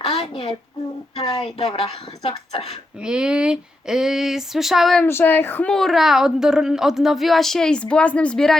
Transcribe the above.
A nie, tutaj. Dobra, co chcesz? I słyszałem, że chmura odnowiła się i z błaznem zbiera.